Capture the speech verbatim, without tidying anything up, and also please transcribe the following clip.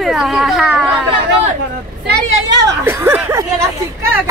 Seria lleva. De la chica.